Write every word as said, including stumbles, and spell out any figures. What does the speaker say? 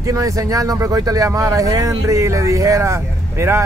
Aquí no hay señal, no, hombre, que ahorita le llamara a Henry y le dijera, mira.